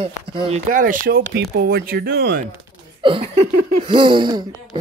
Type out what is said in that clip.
You got to show people what you're doing.